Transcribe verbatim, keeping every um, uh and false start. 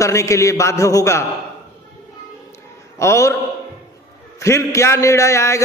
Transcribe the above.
करने के लिए बाध्य होगा। और फिर क्या निर्णय आएगा?